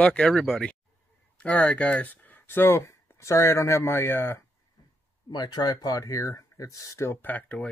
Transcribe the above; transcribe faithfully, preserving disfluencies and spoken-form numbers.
Luck, everybody. All right, guys. So, sorry I don't have my, uh, my tripod here. It's still packed away.